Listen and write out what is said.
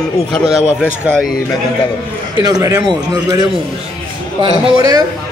Un jarro de agua fresca y me ha encantado. Y nos veremos, nos veremos. Va, anem a veure.